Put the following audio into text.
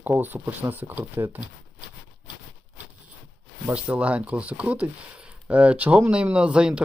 Колесо почне се крутити. Бачите, легенько се крутить. Чого мене іменно.